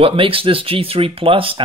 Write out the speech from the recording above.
What makes this G3 Plus